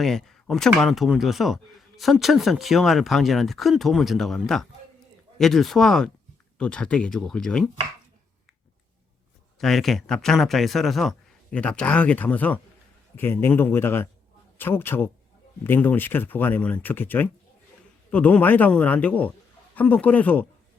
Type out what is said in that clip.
엄청 많은 도움을 줘서 선천성 기형아를 방지하는데 큰 도움을 준다고 합니다. 애들 소화도 잘 되게 해주고, 그죠? 자, 이렇게 납작납작하게 썰어서 이렇게 납작하게 담아서 이렇게 냉동고에다가 차곡차곡 냉동을 시켜서 보관하면 좋겠죠. 또 너무 많이 담으면 안 되고 한번 꺼내서.